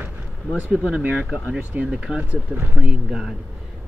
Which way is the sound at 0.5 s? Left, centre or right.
Right.